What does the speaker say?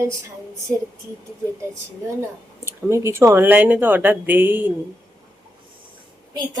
সায়েন্সের কিট যেটা ছিল না। আমি কিছু অনলাইনে তো অর্ডার দেইনি।